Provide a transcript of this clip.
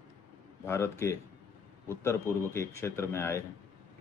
भारत के उत्तर पूर्व के क्षेत्र में आए हैं।